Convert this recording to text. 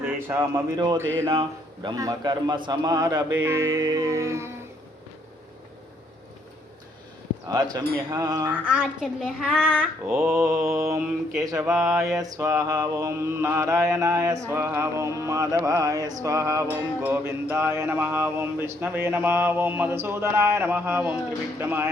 తేషామవిరోధేన బ్రహ్మకర్మ సమారభే. ఆచమ్యః. ఆచమ్యః. ఓం కేశవాయ స్వాహ, ఓం నారాయణాయ స్వాహ, ఓం మాధవాయ స్వాహ, ఓం గోవిందాయ నమః, ఓం విష్ణవే నమః, ఓం మధుసూదనాయ నమః, ఓం త్రివిక్రమాయ.